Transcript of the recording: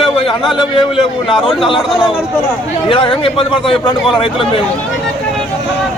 అన్నాలు లేవు, ఏమి లేవు. నా రోజు అల్లాడుతున్నాము. ఈ రకంగా ఇబ్బంది పడతాం ఎప్పుడు అనుకోవాలి రైతులు మేము.